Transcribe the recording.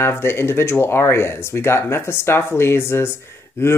The individual arias. We got Mephistopheles' Le.